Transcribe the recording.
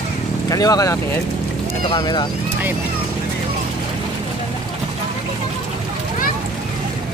Kaliwa ka natin. Ito camera. Ayun.